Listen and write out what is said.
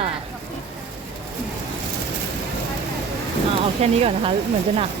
เอาแค่นี้ก่อนนะคะ เหมือนจะหนัก